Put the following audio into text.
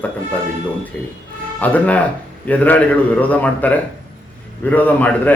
Bill ಅಂತ ಹೇಳಿ ಅದನ್ನು ಎದುರಾಳಿಗಳು ವಿರೋಧ ಮಾಡ್ತಾರೆ. ವಿರೋಧ ಮಾಡಿದ್ರೆ.